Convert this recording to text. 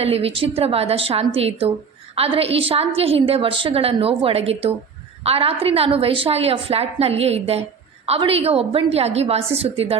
ವಿಚಿತ್ರವಾದ ಶಾಂತಿ ಇತ್ತು. ಆದರೆ ಈ ಶಾಂತಿಯ ಹಿಂದೆ ವರ್ಷಗಳ ನೋವು ಅಡಗಿತ್ತು. ಆ ರಾತ್ರಿ ನಾನು ವೈಶಾಲಿಯ ಫ್ಲ್ಯಾಟ್ನಲ್ಲಿಯೇ ಇದ್ದೆ. ಅವಳು ಈಗ ಒಬ್ಬಂಟಿಯಾಗಿ ವಾಸಿಸುತ್ತಿದ್ದಳು.